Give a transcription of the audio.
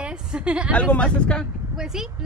¿Algo más, Esca? Pues sí.